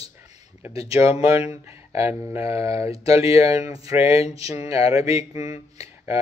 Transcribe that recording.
The German and Italian, French, Arabic.